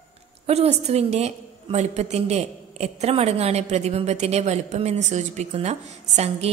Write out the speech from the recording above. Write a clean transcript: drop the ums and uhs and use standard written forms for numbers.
ഒരു വസ്തുവിന്റെ വലുപ്പത്തിന്റെ എത്ര മടങ്ങാണ് പ്രതിബിംബത്തിന്റെ വലുപ്പമെന്ന് സൂചിപ്പിക്കുന്ന സംഖ്യ.